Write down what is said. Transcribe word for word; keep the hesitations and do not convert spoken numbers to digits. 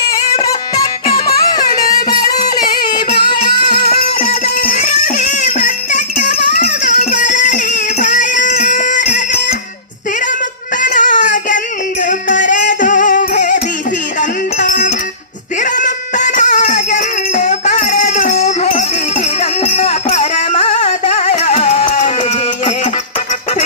ವ್ರತಕ್ಕೆ ಮಾಡು ಬಳಲಿ ಬಾಯಾರದೆ, ವ್ರತಕ್ಕೆ ಮಾಡು ಬಳಲಿ ಬಾಯಾರದೆ, ಸ್ಥಿರಮುಕ್ತನಾಗೆಂದು ಕರೆದು ಬೋಧಿಸಿದಂತ, ಸ್ಥಿರಮುಕ್ತನಾಗೆಂದು ಕರೆದು ಬೋಧಿಸಿದಂತ ಪರಮದಯಾನಿಧಿಯೇ.